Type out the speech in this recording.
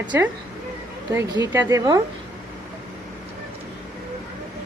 আছে, তো এই ঘিটা দেব।